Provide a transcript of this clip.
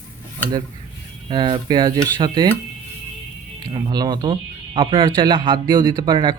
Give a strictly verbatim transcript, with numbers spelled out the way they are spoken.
আমাদের পেঁয়াজের সাথে ভালো মতো। আপনারা চাইলে হাত দিয়েও দিতে পারেন। এখন।